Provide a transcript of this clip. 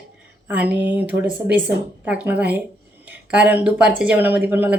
आणि थोडंसं बेसन टाकणार आहे, कारण दुपारच्या जेवणामध्ये पण मला.